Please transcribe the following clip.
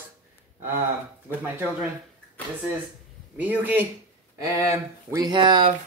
With my children. This is Miyuki, and we have